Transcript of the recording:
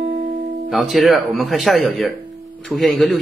然后接着我们看下一小节，出现一个六。